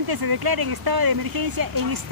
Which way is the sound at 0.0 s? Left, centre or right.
Right.